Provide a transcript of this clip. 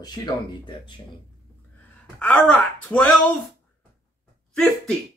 She don't need that chain. All right, 12.50.